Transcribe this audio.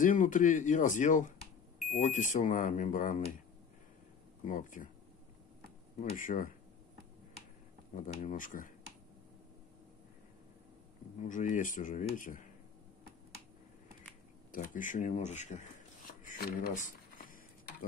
Внутри и разъел окисел на мембранной кнопке. Ну, еще надо немножко. Уже есть, уже, видите? Так, еще немножечко. Еще один раз.